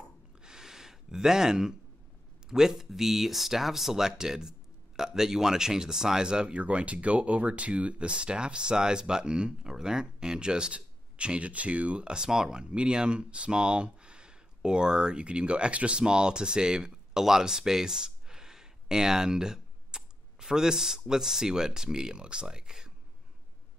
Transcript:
Then, with the staff selected that you want to change the size of, you're going to go over to the staff size button over there and just change it to a smaller one. Medium, small, or you could even go extra small to save a lot of space. And for this, let's see what medium looks like.